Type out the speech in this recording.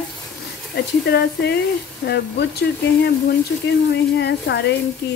अच्छी तरह से बुझ चुके हैं, भुन चुके हुए हैं सारे। इनकी।